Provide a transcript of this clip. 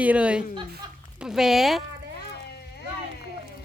เลย เป๋